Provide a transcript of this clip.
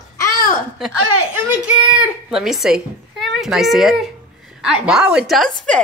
Ow! Okay, oh my God. Let me see. Can I see it? Wow, it does fit.